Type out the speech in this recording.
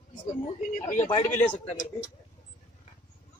इसको मुंह भी नहीं। अभी ये बाइट भी ले सकता है मेरे को।